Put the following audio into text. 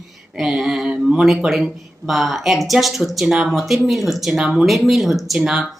মনে করেন, বা অ্যাডজাস্ট হচ্ছে না, মতের মিল হচ্ছে না, মনের মিল হচ্ছে না।